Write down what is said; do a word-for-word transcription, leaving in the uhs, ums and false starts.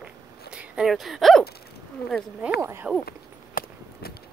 Anyways, oh! There's mail, I hope.